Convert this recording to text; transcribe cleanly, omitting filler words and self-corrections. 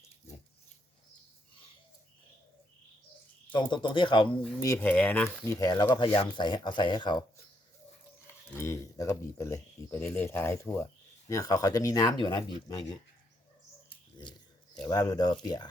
ตรงที่เขามีแผลนะมีแผลเราก็พยายามใส่เอาใส่ให้เขา นี่แล้วก็บีบไปเลยบีบไปเรื่อยๆทาให้ทั่วเนี่ยเขาจะมีน้ำอยู่นะบีบมาอย่างเงี้ย แต่ว่าเราเปียก